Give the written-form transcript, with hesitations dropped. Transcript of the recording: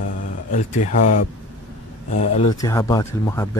الالتهابات المهبلية.